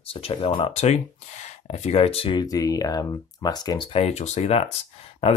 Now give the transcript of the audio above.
So check that one out too. If you go to the Maths Games page, you'll see that. Now